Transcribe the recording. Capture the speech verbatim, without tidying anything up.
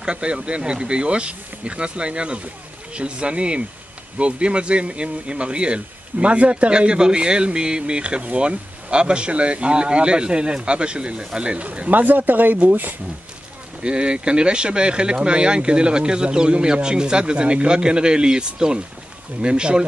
בקעת הירדן וביו"ש נכנס לעניין הזה של זנים, ועובדים על זה עם, עם, עם אריאל. מה זה אתרי בוש? יקב אריאל מחברון, אבא של הלל. אבא של הלל. מה זה אתרי בוש? כנראה שבחלק מהיין כדי לרכז אותו היו מייבשים קצת, וזה נקרא כנראה אליסטון. ממשול.